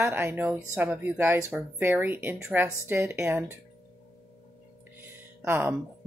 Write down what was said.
I know some of you guys were very interested and